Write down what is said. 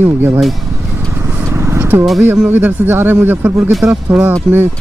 हो गया भाई। तो अभी हम लोग इधर से जा रहे हैं मुजफ्फरपुर की तरफ, थोड़ा अपने।